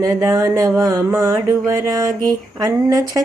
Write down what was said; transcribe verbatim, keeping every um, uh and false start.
ಅನ್ನದಾನವ ಮಾಡುವರಾಗಿ ಅನ್ನ.